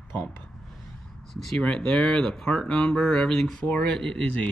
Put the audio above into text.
pump. You can see right there the part number, everything for it. It is a